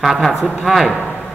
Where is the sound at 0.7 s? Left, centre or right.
Centre.